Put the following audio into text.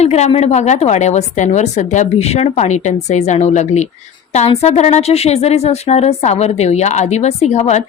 ग्रामीण भागात वाड्या वस्त्यांवर सध्या भीषण पाणी टंचाई जाणवू लागली. तानसा धरणाच्या शेजारीच असणारं सावरदेव या आदिवासी गावात.